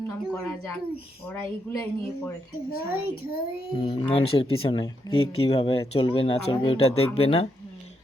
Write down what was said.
নাম করা যাক, ওরা এগুলাই নিয়ে পড়ে থাকে সারাদিন। মানুষের পিছনে কি কিভাবে চলবে না চলবে ওটা দেখবে না।